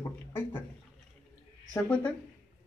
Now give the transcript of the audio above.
Ahí está. ¿Se dan cuenta?